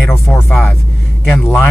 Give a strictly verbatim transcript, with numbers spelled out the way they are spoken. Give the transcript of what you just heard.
eight oh four five. Again, line.